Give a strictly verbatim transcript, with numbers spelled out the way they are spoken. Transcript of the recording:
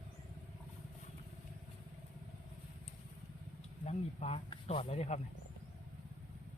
หลังนี่ปลาตอดแล้วเด้ครับเนี่ย